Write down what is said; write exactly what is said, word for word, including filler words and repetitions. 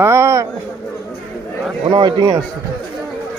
হ্যাঁ, কোনো ওয়েটিং আছে।